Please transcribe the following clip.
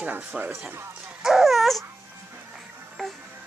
Get on the floor with him.